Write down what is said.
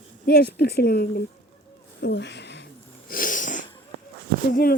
Я ж пікселями, блін. О. Тоді.